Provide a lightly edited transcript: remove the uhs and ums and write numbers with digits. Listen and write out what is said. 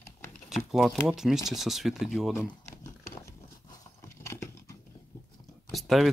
Теплоотвод вместе со светодиодом. Ставит.